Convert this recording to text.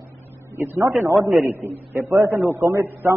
It's not an ordinary thing. A person who commits some